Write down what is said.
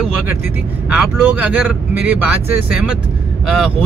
हुआ करती थी। आप लोग अगर मेरी बात से सहमत हो।